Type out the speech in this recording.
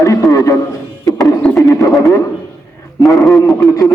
প্রয়োজন, প্রস্তুতি নিতে হবে। মরহুম মুখলেসুর।